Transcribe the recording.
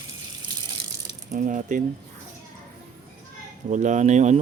Ano natin? Wala na yung ano.